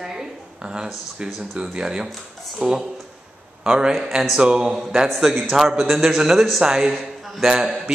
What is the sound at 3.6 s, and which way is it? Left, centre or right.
A woman's voice, centre.